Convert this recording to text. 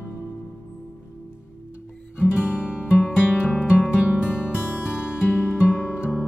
(no speech)